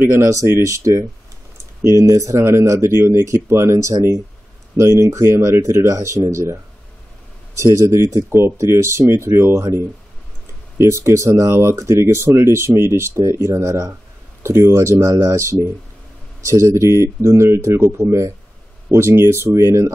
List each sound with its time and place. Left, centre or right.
0.0 s speech: right
0.3 s speech: right
10.8 s speech: right